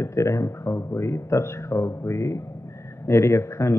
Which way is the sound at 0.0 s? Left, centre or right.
Left.